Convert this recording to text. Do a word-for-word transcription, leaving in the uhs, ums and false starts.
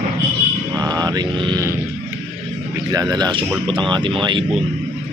Maaaring bigla na lang sumulpot ang ating mga ibon.